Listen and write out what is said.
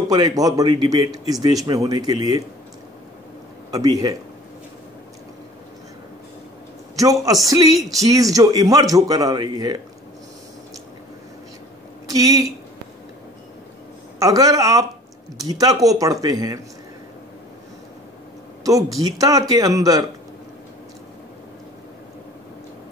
ऊपर एक बहुत बड़ी डिबेट इस देश में होने के लिए अभी है। जो असली चीज जो इमर्ज होकर आ रही है कि अगर आप गीता को पढ़ते हैं तो गीता के अंदर।